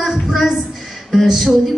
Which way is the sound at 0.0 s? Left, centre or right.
Centre.